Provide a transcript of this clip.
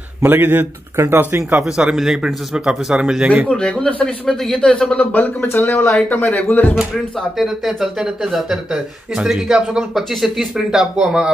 मतलब कि कंट्रास्टिंग काफी सारे मिल जाएंगे, प्रिंट्स इसमें काफी सारे मिल जाएंगे। बिल्कुल रेगुलर सर, इसमें तो ये तो ऐसा मतलब बल्क में चलने वाला आइटम है, रेगुलर इसमें प्रिंट्स आते रहते हैं, चलते रहते हैं, जाते रहते हैं। इस तरीके के आपको कम 25 से 30 प्रिंट आपको।